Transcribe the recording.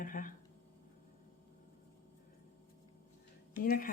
นะคะ นี่นะคะ